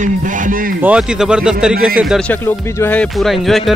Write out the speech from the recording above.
बहुत ही ज़बरदस्त तरीके से दर्शक लोग भी जो है पूरा एंजॉय कर।